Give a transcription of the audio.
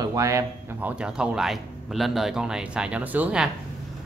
Rồi qua em hỗ trợ thâu lại, mình lên đời con này xài cho nó sướng ha.